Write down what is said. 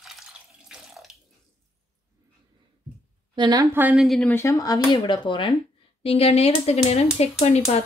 இதை நான் 15 நிமிஷம் அவிய விட போகிறேன். நீங்கள் நேரத்துக்கு நேரம் செக் பண்ணி பார்த்து.